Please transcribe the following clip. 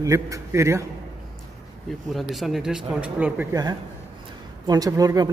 Lift area, ये पूरा दिशा निर्देश, कौन से फ्लोर पे क्या है, कौन से फ्लोर पे।